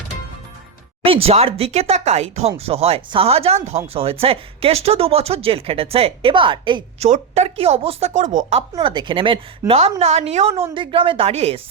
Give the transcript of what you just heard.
আমি যার দিকে তাকাই ধ্বংস হয়। শাহজাহান ধ্বংস হয়েছে, কেষ্ট 2 বছর জেল খেটেছে। এবার এই চোরটার কি অবস্থা করব আপনারা দেখে নেবেন। নাম না নিয়েও নন্দীগ্রামে দাঁড়িয়ে।